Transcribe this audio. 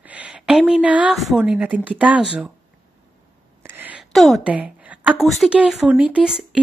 Έμεινα άφωνη να την κοιτάζω. Τότε ακούστηκε η φωνή της.